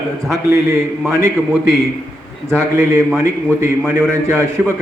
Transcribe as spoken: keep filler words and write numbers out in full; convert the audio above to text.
झाकलेले माणिक मोती, झाकलेले माणिक मोती मान्यवरांच्या शुभ.